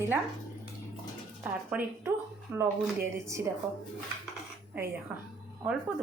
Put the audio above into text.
দিলাম। তারপর একটু লবণ দিয়ে দিচ্ছি, দেখো এই দেখো অল্প।